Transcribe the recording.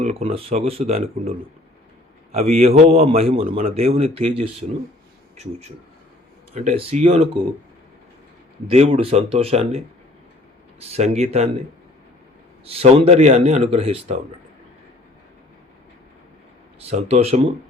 సొగసు దానికుండును. అవి యెహోవా మహిమను, మన దేవుని తేజస్సును చూచును. అంటే సీయోనుకు దేవుడు సంతోషాన్ని, సంగీతాన్ని, సౌందర్యాన్ని అనుగ్రహిస్తూ ఉన్నాడు. సంతోషము,